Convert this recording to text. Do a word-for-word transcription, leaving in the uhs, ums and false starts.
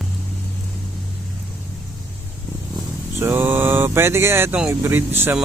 So, pwede kaya itong i-breed sa